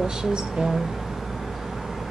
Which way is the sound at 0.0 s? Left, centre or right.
Centre.